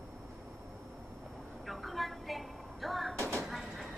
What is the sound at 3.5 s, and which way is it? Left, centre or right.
Train, centre.